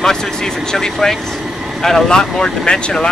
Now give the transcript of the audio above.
Mustard seeds and chili flakes add a lot more dimension, a lot.